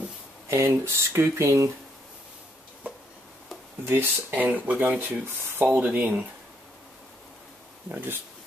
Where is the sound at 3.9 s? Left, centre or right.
Right.